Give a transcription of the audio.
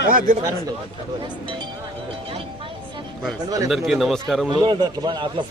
అందరికీ నమస్కారములు.